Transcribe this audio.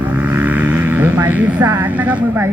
มือใหม่อีสานนะครับมือใหม่